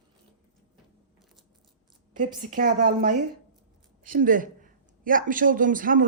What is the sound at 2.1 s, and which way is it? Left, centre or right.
Speech, centre.